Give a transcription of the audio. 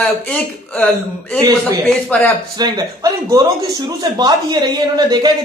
एक मतलब पेज पर है, स्ट्रेंथ है। और इन गोरों की शुरू से बात ये रही है, इन्होंने देखा है कि।